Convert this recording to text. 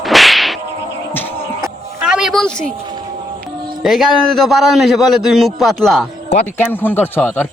আমি বলছি। এই কারণে তো পাড়ার মেশে বলে তুই মুখ পাতলা। কত কেন খুন করছ তোর?